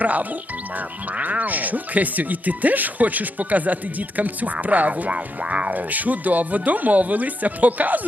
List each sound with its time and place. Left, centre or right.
0.0 s speech: right
5.7 s speech: right